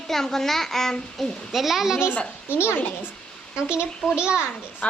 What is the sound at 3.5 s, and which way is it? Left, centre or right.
Speech, right.